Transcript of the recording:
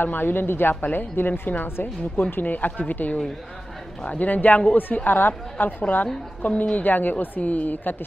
Yu leen di jàppale, di leen financer, ñu continuer activité yooyu. Waaw, dinañ jàng aussi arabe, alxuraan, comme ni ñuy jàngee aussi.